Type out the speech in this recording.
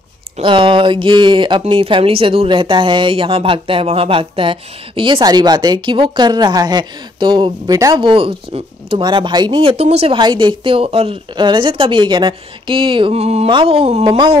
ये अपनी फैमिली से दूर रहता है, यहाँ भागता है वहाँ भागता है, ये सारी बातें कि वो कर रहा है। तो बेटा वो तुम्हारा भाई नहीं है, तुम उसे भाई देखते हो। और रजत का भी ये कहना है कि माँ वो मम्मा वो।